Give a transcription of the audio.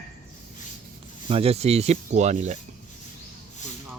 น่าจะ40กว่านี่แหละ คนเอา